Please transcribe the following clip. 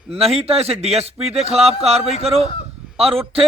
نہیں تاں اس ڈی ایس پی دے خلاف کارروائی کرو اور اوتھے۔